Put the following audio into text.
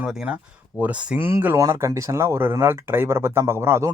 பார்த்தீங்கன்னா ஒரு single owner கண்டிஷனில் ஒரு ரெனால்ட் ட்ரைபரை பற்றி தான் பார்க்க போகிறோம். அதுவும்.